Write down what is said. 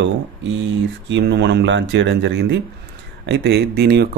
ఈ స్కీమ్ను మనం లాంచ్ చేయడం జరిగింది. అయితే దీని యొక్క